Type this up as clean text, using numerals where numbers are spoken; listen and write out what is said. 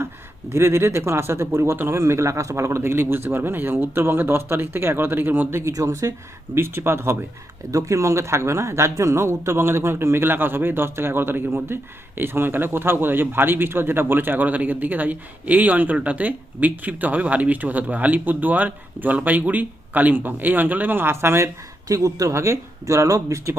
ধীরে ধীরে দেখুন আস্তে আস্তে পরিবর্তন হবে। মেঘলা আকাশটা ভালো করে দেখলেই বুঝতে পারবেন। এবং উত্তরবঙ্গে 10 তারিখ থেকে 11 তারিখের মধ্যে কিছু অংশে বৃষ্টিপাত হবে, দক্ষিণবঙ্গে থাকবে না। যার জন্য উত্তরবঙ্গে দেখুন একটু মেঘলা আকাশ হবে 10 থেকে 11 তারিখের মধ্যে। এই সময়কালে কোথাও কোথাও যে ভারী বৃষ্টিপাত যেটা বলেছে 11 তারিখের দিকে, তাই এই অঞ্চলটাতে বিক্ষিপ্ত হবে ভারী বৃষ্টিপাত হতে পারে। আলিপুরদুয়ার, জলপাইগুড়ি, কালিম্পং এই অঞ্চলে এবং আসামের ঠিক উত্তর ভাগে জোরালো বৃষ্টিপাত।